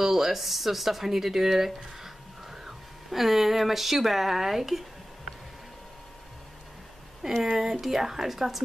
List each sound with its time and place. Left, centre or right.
0.0 s speech: centre
7.2 s speech: centre